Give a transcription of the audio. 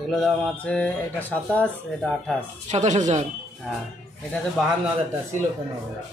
এগুলো দাম আছে, এটা 27, এটা 28। 27,000। হ্যাঁ, এটা আছে 52,000 টাকা, সিল ওপেন হবে।